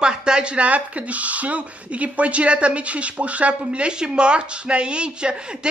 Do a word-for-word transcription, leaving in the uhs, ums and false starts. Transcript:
Apartheid na África do Sul e que foi diretamente responsável por milhões de mortes na Índia.